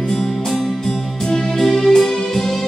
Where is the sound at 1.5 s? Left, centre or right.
Centre.